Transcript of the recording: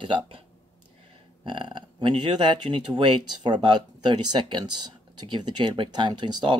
It up. When you do that, you need to wait for about 30 seconds to give the jailbreak time to install.